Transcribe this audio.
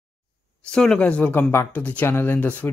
So hello guys, welcome back to the channel. In this video